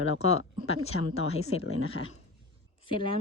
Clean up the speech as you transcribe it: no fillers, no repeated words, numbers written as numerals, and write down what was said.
เราก็ปักชำต่อให้เสร็จเลยนะคะ เสร็จแล้ว